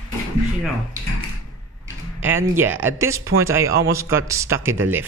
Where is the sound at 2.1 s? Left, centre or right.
Centre.